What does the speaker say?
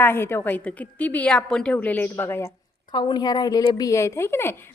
आहे तेव्हा इथं किती बिया आपण ठेवलेल्या आहेत बघा. या खाऊन ह्या राहिलेल्या बिया आहेत, है की नाही?